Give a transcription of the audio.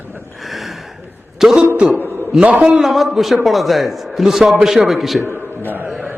চতুর্থ, নফল নামাজ বসে পড়া যায়, কিন্তু সওয়াব বেশি হবে কিসে?